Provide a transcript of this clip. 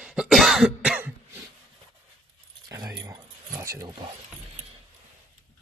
Da vidimo da li će da upali.